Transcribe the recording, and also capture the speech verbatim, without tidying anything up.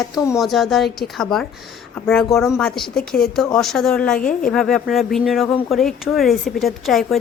এত মজাদার একটি খাবার, আপনারা গরম ভাতের সাথে খেতে তো অসাধারণ লাগে। এভাবে আপনারা ভিন্ন রকম করে একটু রেসিপিটা ট্রাই করে।